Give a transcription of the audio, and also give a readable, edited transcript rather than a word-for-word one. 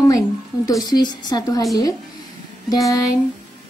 Untuk suis satu hala dan.